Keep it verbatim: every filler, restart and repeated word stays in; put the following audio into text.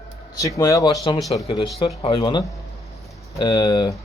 Çıkmaya başlamış arkadaşlar hayvanın. Ee,